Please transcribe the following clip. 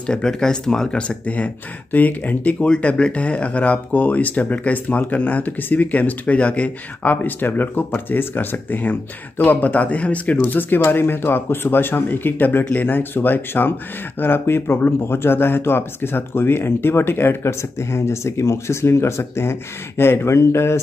Tablet का इस्तेमाल कर सकते हैं। तो ये एक anti cold tablet है। अगर आपको इस टैबलेट का इस्तेमाल करना है तो किसी भी केमिस्ट पे जाके आप इस टैबलेट को परचेज़ कर सकते हैं। तो आप बताते हैं हम इसके डोजेस के बारे में। तो आपको सुबह शाम एक एक टैबलेट लेना है, एक सुबह एक शाम। अगर आपको ये प्रॉब्लम बहुत ज़्यादा है तो आप इसके साथ कोई भी एंटीबायोटिक ऐड कर सकते हैं, जैसे कि मोक्सिसिलिन कर सकते हैं या एडवांस।